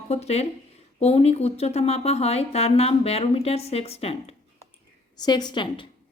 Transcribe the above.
নক্ষত্রের কৌণিক উচ্চতা মাপা হয় তার নাম ব্যারোমিটার সেক্সট্যান্ট।